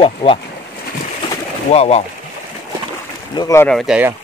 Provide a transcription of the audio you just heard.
Wow, wow, wow. Nước lên rồi nó chạy ra.